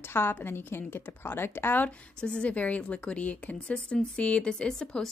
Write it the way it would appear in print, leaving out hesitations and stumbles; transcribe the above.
Top, and then you can get the product out. So this is a very liquidy consistency. This is supposed